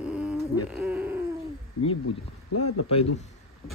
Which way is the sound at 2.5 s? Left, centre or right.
Left.